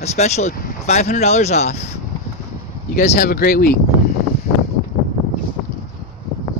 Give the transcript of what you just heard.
A special $500 off. You guys have a great week.